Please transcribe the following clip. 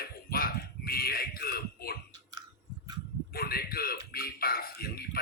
ผมว่ามีไอ้เกิบบ่น ไอ้เกิบมีปากเสียงมีปัญ